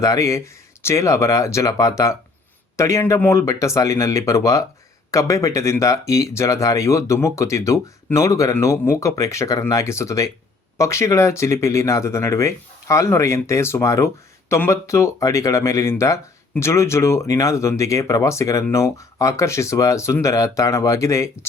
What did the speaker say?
ಧಾರೆಯೇ ಚೇಲಾವರ ಜಲಪಾತ. ತಡಿಯಂಡಮೋಲ್ ಬೆಟ್ಟ ಸಾಲಿನಲ್ಲಿ ಬರುವ ಕಬ್ಬೆ ಬೆಟ್ಟದಿಂದ ಈ ಜಲಧಾರೆಯು ಧುಮುಕ್ಕುತ್ತಿದ್ದು ನೋಡುಗರನ್ನು ಮೂಕ ಪ್ರೇಕ್ಷಕರನ್ನಾಗಿಸುತ್ತದೆ. ಪಕ್ಷಿಗಳ ಚಿಲಿಪಿಲಿ ನಾದದ ನಡುವೆ ಹಾಲ್ನೊರೆಯಂತೆ ಸುಮಾರು 90 ಅಡಿಗಳ ಮೇಲಿನಿಂದ ಜುಳು ಜುಳು ನಿನಾದದೊಂದಿಗೆ ಪ್ರವಾಸಿಗರನ್ನು ಆಕರ್ಷಿಸುವ ಸುಂದರ ತಾಣವಾಗಿದೆ.